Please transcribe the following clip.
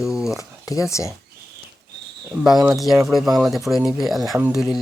ঠিক আছে? বাংলাতে যারা পড়ে বাংলাতে পড়ে নিবে। আলহামদুলিল্লাহ।